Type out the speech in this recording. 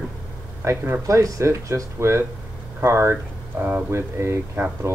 I can replace it just with card with a capital.